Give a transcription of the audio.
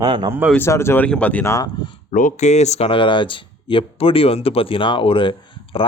ஆனால் நம்ம விசாரித்த வரைக்கும் பார்த்தீங்கன்னா லோகேஷ் கனகராஜ் எப்படி வந்து பார்த்தீங்கன்னா ஒரு